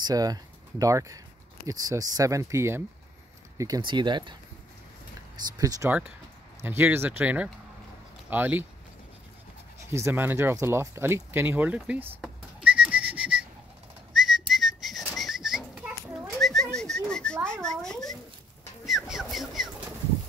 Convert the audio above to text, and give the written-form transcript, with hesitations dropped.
It's dark. It's 7 p.m. You can see that it's pitch dark. And here is the trainer, Ali. He's the manager of the loft. Ali, can you hold it, please? Casper, what are you trying to do? Fly away?